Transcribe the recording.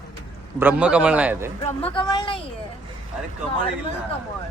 ब्रह्मकमळ नाही ते. ब्रह्मकमळ नाहीये. अरे कमळ येईल ना. कमळ.